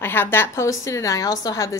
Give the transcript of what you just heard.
I have that posted, and I also have the